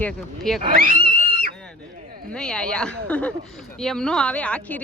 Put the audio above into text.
ફેંક નહીં આયા, એમ નો આવે આખી.